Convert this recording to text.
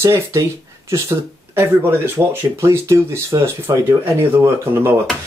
Safety, just for everybody that's watching, please do this first before you do any other work on the mower.